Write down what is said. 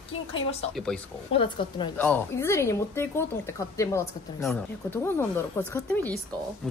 近買いました。やっぱいいっすか？まだ使ってないです。ディズニーに持っていこうと思って買って、まだ使ってないです。なるほど。これどうなんだろう。これ使ってみていいですか？も。